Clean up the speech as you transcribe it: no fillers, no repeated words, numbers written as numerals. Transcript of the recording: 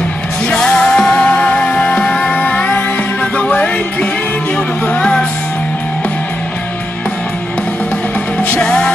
Chain of the waking universe.